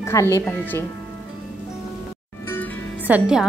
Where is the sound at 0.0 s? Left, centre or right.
Centre.